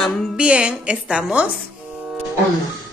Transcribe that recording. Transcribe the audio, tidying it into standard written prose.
También estamos.